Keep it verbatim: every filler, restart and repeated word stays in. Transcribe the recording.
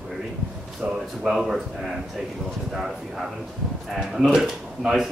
Query. So it's well worth um, taking a look at that if you haven't. Um, another nice